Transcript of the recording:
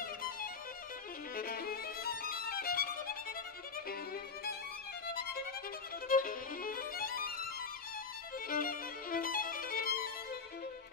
(no speech)